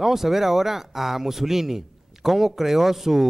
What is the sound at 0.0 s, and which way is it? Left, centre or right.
Speech, centre.